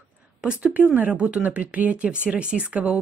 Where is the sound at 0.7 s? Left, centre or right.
Right.